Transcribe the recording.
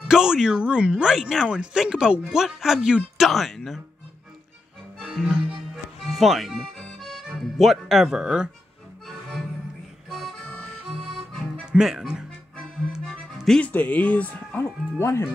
Go to your room right now and think about what have you done. Fine. Whatever. Man. These days, I don't want him.